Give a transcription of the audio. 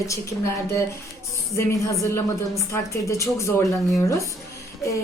Çekimlerde zemin hazırlamadığımız takdirde çok zorlanıyoruz.